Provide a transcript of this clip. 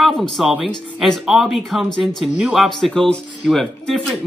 Problem solving as Awbie comes into new obstacles. You have different